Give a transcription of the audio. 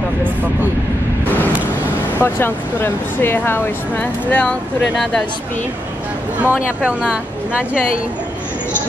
Naprawdę spoko. Pociąg, którym przyjechałyśmy. Leon, który nadal śpi. Monia pełna nadziei.